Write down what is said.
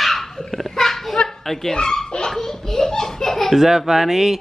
I can't. Is that funny?